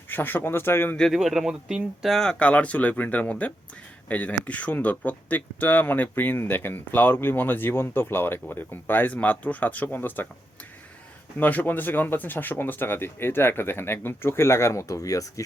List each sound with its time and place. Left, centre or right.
0.1 s speech: left
0.9 s speech: centre
2.1 s speech: centre
11.3 s speech: left